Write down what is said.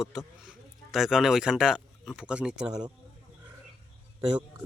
করতো, তার কারণে ওইখানটা ফোকাস নিচ্ছে না ভালো। যাই হোক।